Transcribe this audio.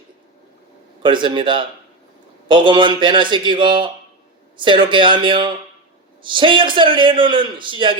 그렇습니다. 복음은 변화시키고 새롭게 하며 새 역사를 내놓는 시작이.